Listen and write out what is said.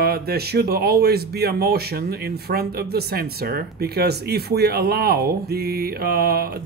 There should always be a motion in front of the sensor, because if we allow the